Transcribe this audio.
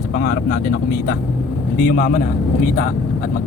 Sa pangarap natin na kumita. Hindi yumaman ha, kumita at mag